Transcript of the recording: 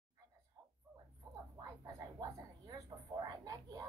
I'm as hopeful and full of life as I was in the years before I met you.